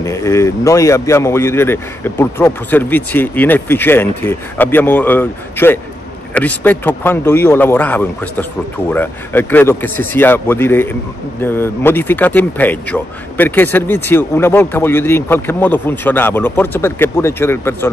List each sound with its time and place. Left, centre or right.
0.0 s speech: centre